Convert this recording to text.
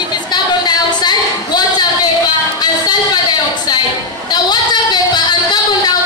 It is carbon dioxide, water vapor, and sulfur dioxide. The water vapor and carbon dioxide.